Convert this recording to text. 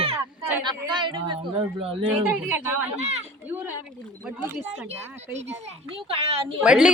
ಮಡ್ಲಿಗೆ.